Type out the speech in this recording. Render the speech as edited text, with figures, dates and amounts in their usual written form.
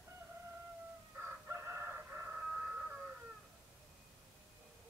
(no speech)